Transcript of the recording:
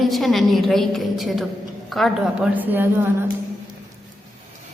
છે ને એની રહી ગઈ છે, તો કાઢવા પડશે. આ જો આનાથી.